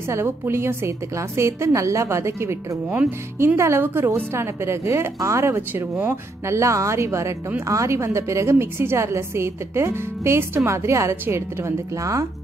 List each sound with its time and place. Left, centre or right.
0.1 s a woman's voice: right